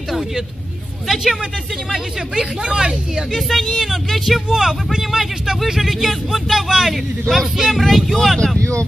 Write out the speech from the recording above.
Будет. Зачем вы это занимаетесь брехней, писанину? Для чего? Вы понимаете, что вы же людей сбунтовали по всем районам.